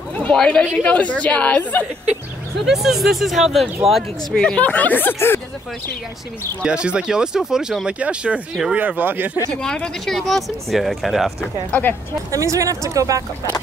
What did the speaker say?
Why did I think that was Jazz? So this is how the vlog experience works. Does a photo shoot, you actually means vlog. Yeah, she's like, yo, let's do a photo shoot. I'm like, yeah, sure. Here we are vlogging. Do you want to go to the cherry blossoms? Yeah, I kind of have to. Okay. Okay. That means we're going to have to go back up that.